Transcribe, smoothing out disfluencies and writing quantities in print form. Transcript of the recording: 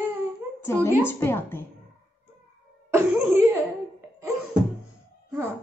Challenge पे आते हैं। हाँ।